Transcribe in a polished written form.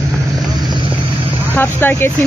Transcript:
Հափշտակեցին։